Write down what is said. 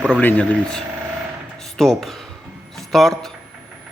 Управління, дивіться. Стоп, старт.